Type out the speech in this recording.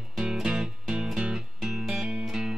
(no speech)